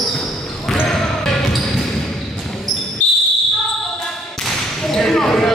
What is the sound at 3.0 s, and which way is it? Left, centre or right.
Basketball bounce, left.